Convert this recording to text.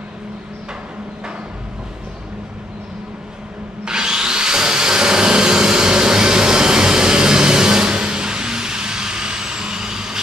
(no speech)